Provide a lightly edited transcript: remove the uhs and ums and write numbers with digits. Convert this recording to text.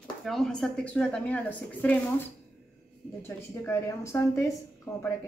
Vamos a hacer textura también a los extremos del choricito que agregamos antes, como para que